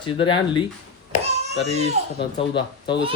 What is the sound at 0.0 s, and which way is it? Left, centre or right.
Speech, centre.